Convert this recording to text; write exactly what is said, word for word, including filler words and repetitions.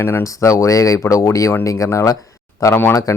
Maintenance தான். ஒரே கைப்பட ஓடிய வண்டிங்கிறனால தரமான.